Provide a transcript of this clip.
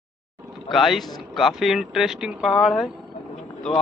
तो गाइस काफ़ी इंटरेस्टिंग पहाड़ है। तो।